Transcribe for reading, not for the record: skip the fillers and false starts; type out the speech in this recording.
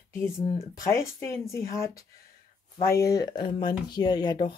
Diesen Preis, den sie hat, weil man hier ja doch